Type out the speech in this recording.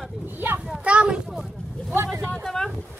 Я. Там. Вожатого.